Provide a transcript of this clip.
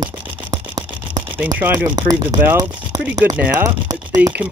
Been trying to improve the valves. It's pretty good now. The